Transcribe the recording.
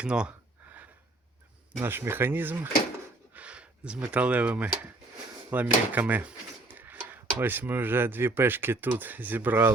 Вікно. Наш механізм з металевими ламельками. Ось ми вже дві пешки тут зібрали.